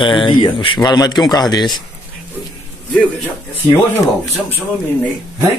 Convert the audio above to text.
É, dia. Vale mais do que um carro desse. Viu? Senhor João. Chama o menino aí. Vem.